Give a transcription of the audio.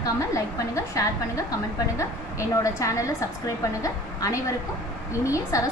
மறக்காம லைக் பண்ணுங்க, ஷேர் பண்ணுங்க, கமெண்ட் பண்ணுங்க. என்னோட சேனலை சப்ஸ்கிரைப் பண்ணுங்க. அனைவருக்கும் இனிய.